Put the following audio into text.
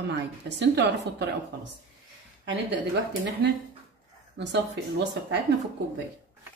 معايا، بس انتوا اعرفوا الطريقة وخلاص. هنبدا دلوقتي ان إحنا نصفي الوصفة بتاعتنا في الكوباية.